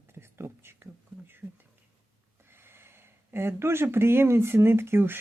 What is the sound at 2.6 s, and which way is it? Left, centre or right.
Speech, right.